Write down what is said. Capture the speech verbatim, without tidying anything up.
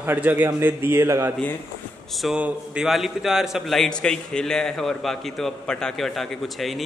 हर जगह हमने दिए लगा दिए हैं। सो, Diwali पे तो यार सब लाइट्स का ही खेल है और बाकी तो अब पटाखे वटाखे कुछ है ही नहीं।